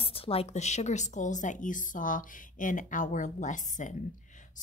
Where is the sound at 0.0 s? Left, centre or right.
Left.